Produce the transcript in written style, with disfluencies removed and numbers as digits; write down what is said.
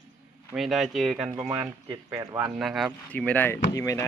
ไม่ได้เจอกันประมาณ 7-8 วันนะครับ ที่ไม่ได้